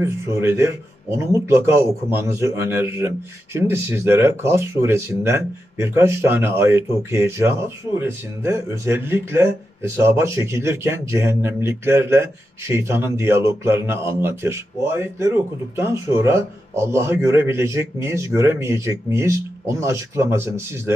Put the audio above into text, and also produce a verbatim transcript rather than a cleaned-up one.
Bir suredir. Onu mutlaka okumanızı öneririm. Şimdi sizlere Kaf suresinden birkaç tane ayet okuyacağım. Kaf suresinde özellikle hesaba çekilirken cehennemliklerle şeytanın diyaloglarını anlatır. Bu ayetleri okuduktan sonra Allah'ı görebilecek miyiz, göremeyecek miyiz? Onun açıklamasını sizlere